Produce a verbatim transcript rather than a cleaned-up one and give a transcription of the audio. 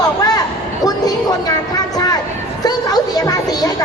บอกว่าคุณทิ้งคนงานข้ามชาติ ซึ่งเขาเสียภาษีให้กับ